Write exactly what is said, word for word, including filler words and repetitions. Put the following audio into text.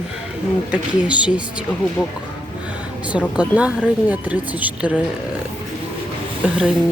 Такі шість губок сорок одна гривня, тридцять чотири гривні.